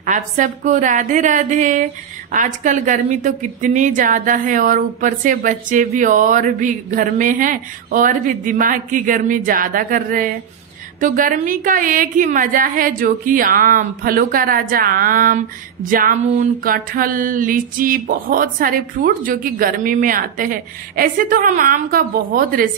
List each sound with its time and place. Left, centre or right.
0.0 s a woman's voice: right